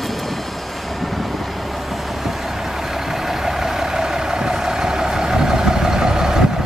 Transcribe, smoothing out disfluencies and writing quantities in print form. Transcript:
(no speech)